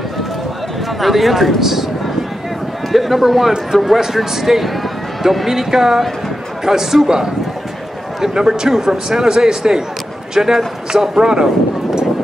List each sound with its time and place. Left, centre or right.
1.0 s speech: centre
1.6 s speech: centre
2.9 s speech: centre
8.2 s a man's voice: centre